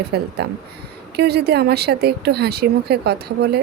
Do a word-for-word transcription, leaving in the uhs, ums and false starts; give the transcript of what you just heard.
ফেলতাম। কেউ যদি আমার সাথে একটু হাসি মুখে কথা বলে।